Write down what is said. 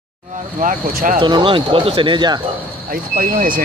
Nueva cochada. Esto no, ¿cuántos tenés ya? Ahí hay unos.